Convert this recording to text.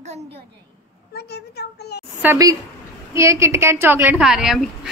गंदी हो जाएगी। मुझे भी चॉकलेट। सभी ये किटकैट चॉकलेट खा रहे हैं अभी।